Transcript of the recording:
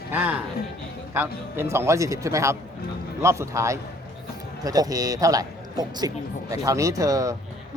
ครับเป็น 240 ใช่ไหมครับ รอบสุดท้าย เธอจะเทเท่าไหร่ 60 แต่คราวนี้เธอ